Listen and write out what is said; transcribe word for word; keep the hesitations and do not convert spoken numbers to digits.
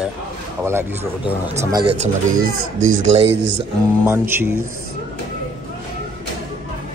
I like these little donuts. I might get some of these. These glazed munchies.